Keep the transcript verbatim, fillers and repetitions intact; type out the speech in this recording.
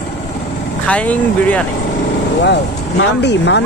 Khaing biryani. Wow. Mandi, mandi.